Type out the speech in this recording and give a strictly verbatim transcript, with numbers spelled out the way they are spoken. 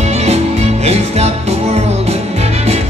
He stopped the world.